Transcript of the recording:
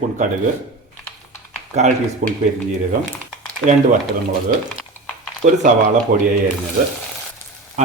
Spoon കടുക്, 1/4 teaspoon പെരുംജീരകം, 2 വറ്റൽമുളക്, ഒരു സവാള പൊടിയായി അരിഞ്ഞത്.